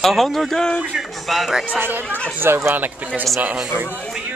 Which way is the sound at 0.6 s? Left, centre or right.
Centre.